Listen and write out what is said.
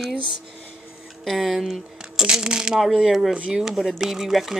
And this is not really a review, but a BB recommendation.